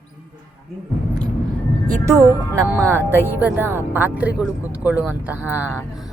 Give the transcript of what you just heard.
ಇದು ನಮ್ಮ ದೈವದ ಪಾತ್ರೆಗಳು ಕೂತ್ಕೊಳ್ಳುವಂತಹ.